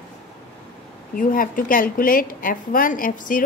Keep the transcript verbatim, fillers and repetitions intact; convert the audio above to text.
You have to calculate F one, F zero.